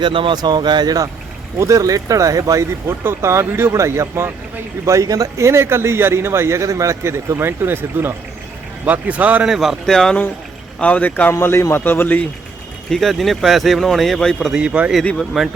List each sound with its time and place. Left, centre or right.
0.4 s speech: right
1.5 s speech: right
2.8 s a man's voice: right
4.9 s a man's voice: right
8.8 s speech: right
9.5 s speech: centre
9.8 s speech: centre
10.8 s a man's voice: centre
11.3 s a man's voice: left
12.9 s speech: centre
14.5 s a man's voice: centre
15.3 s speech: centre